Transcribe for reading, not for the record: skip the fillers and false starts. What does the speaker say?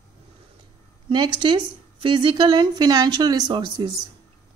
Next is physical and financial resources.